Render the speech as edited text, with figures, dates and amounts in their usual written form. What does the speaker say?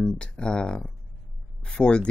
for